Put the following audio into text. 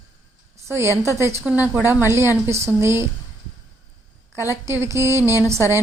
So ఎంత తెచ్చుకున్నా కూడా మళ్ళీ అనిపిస్తుంది కలెక్టివ్కి నేను సరైన.